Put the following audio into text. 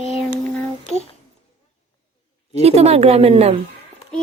কি তোমার গ্রামের নাম?